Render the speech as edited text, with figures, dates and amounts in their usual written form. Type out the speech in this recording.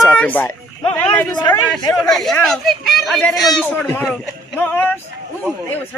Talking about. My arms was hurting. They don't hurt now. I bet they're gonna be sore tomorrow. My arms, ooh, they was hurting.